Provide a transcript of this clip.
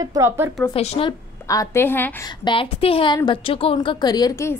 Proper professional आते हैं, बैठते हैं एंड बच्चों को उनका करियर के।